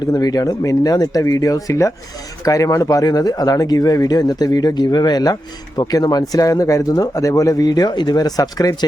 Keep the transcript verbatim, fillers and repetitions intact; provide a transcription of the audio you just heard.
എടുക്കുന്ന വീഡിയോ ആണ്. മെനിനാന്നിട്ട വീഡിയോസില്ല കാര്യമാണ് പറയുന്നത്. അതാണ് give away video. ഇന്നത്തെ video give away അല്ല. അപ്പോൾ ഒക്കെ ഒന്ന് മനസ്സിലായെന്ന് കരുതുന്നു. അതേപോലെ വീഡിയോ ഇതുവരെ സബ്സ്ക്രൈബ്.